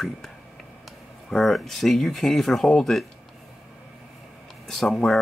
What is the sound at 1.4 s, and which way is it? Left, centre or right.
Speech, centre.